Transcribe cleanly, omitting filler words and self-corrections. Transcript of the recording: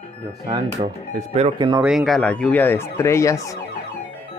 Dios santo, espero que no venga la lluvia de estrellas.